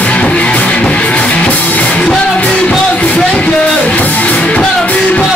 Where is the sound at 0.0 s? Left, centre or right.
Left.